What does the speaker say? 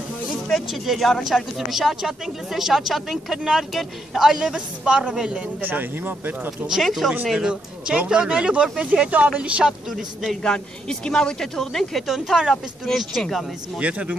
Ինձ պետք չի ձեր առաջարկությունը, շատ-շատ ենք լսել, շատ-շատ ենք քննարկել, այլևս սպառվել են դրանք։ Չէ, հիմա պետք է թողնենք։ Չենք թողնելու, չենք թողնելու, որպեսզի հետո ավելի շատ տուրիստներ գան։ Իսկ հիմա եթե թողնենք, հետո ընդհանրապես տուրիստ չի գա մեզ մոտ։ Եթե դու